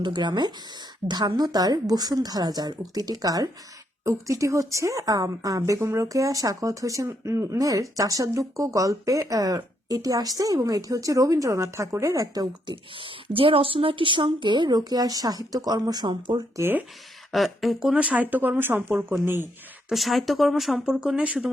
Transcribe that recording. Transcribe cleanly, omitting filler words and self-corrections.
গ্রামে ধান্য তার বসুন্ধরা যার। উক্তিটি কার? উক্তিটি হচ্ছে বেগম রোকেয়া সাখাওয়াত হোসেনের চাষার দুঃখ গল্পে এটি আসছে এবং এটি হচ্ছে রবীন্দ্রনাথ ঠাকুরের একটা উক্তি। যে রচনাটির সঙ্গে রোকেয়ার সাহিত্যকর্ম সম্পর্কে কোনো সাহিত্যকর্ম সম্পর্ক নেই। তো সাহিত্যকর্ম সম্পর্ক নেই, শুধু।